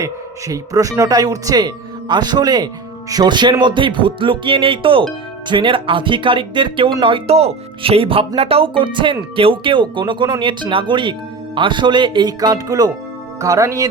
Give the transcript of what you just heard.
সেই প্রশ্নটাই উঠছে। আসলে সর্ষের মধ্যেই ভূত লুকিয়ে নেই তো? ট্রেনের আধিকারিকদের কেউ নয় তো? সেই ভাবনাটাও করছেন কেউ কেউ, কোনো কোনো নেট নাগরিক। আসলে এই কাঠগুলো কারা নিয়ে